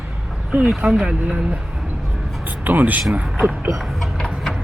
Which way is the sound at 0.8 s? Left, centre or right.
Centre.